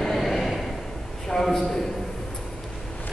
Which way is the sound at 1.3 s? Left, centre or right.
Centre.